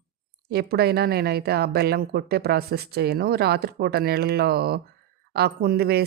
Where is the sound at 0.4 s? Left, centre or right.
Right.